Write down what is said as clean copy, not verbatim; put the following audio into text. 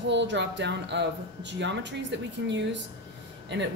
Whole drop down of geometries that we can use, and it